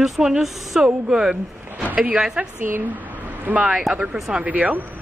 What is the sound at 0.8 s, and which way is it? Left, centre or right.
Speech, centre.